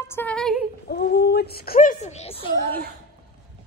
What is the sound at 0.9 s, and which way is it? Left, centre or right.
Speech, left.